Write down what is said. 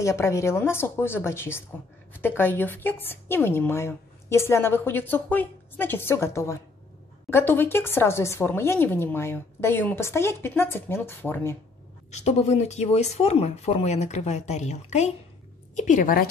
Я проверила на сухую зубочистку. Втыкаю ее в кекс и вынимаю. Если она выходит сухой, значит, все готово. Готовый кекс сразу из формы я не вынимаю. Даю ему постоять 15 минут в форме. Чтобы вынуть его из формы, форму я накрываю тарелкой и переворачиваю.